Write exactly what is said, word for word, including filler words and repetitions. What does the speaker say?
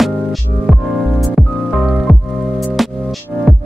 (no speech)